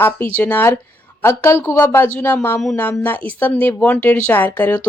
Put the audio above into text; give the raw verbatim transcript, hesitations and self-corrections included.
આપી જનાર અક્કલકુવા બાજુના મામુ નામના ઈસમને વોન્ટેડ જાહેર કર્યો હતો.